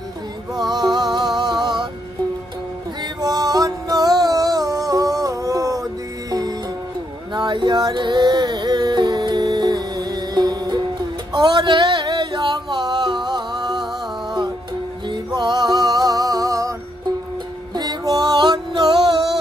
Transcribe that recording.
জীবন জীবন নদী নাইয়া রে, ওরে আমার জীবন জীবন।